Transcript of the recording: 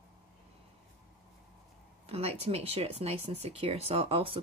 I like to make sure it's nice and secure, so I'll also